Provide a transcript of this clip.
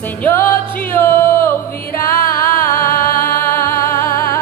Senhor te ouvirá.